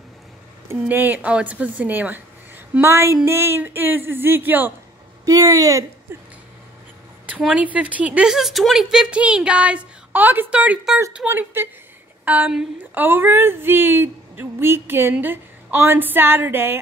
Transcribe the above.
Name. Oh, it's supposed to say name. My name is Ezekiel. Period. 2015. This is 2015, guys. August 31st, 2015. Over the weekend on Saturday,